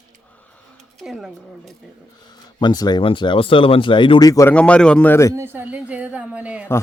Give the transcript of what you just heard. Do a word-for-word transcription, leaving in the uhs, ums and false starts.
എന്നെങ്കിലും കൊണ്ടേ തരൂ. മനസ്സിലായി, മനസ്സിലായി, അവസ്ഥകൾ മനസ്സിലായി. അതിന്റെ കൂടി ഈ കുരങ്ങന്മാർ വന്നേരെ ഒന്ന് ശല്യം ചെയ്തതാ മോനെ.